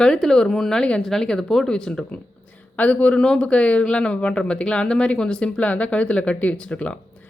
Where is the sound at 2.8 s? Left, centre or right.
Left.